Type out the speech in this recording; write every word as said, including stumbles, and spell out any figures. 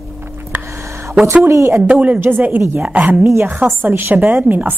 وتولي الدولة الجزائرية أهمية خاصة للشباب من.